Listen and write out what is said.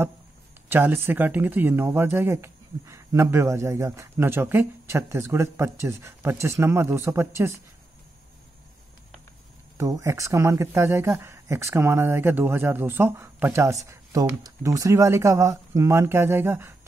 अब 40 से काटेंगे तो ये 9 बार जाएगा, 90 बार जाएगा, 9 चौके 36 गुणित 25, 25 नंबर 225। तो x का मान कितना आ जाएगा, x का मान आ जाएगा 2250। तो दूसरी वाले का मान क्या आ जाएगा,